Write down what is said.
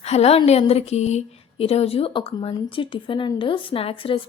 Hello అండి అందరికీ. ఈరోజు ఒక మంచి tiffin and snacks recipe.